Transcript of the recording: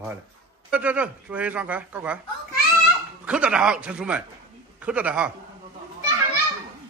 好了，走走走，出黑上快，搞快。口罩戴好才出门，口罩戴好。